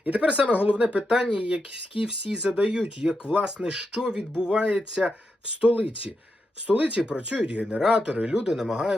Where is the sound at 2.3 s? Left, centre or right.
Centre.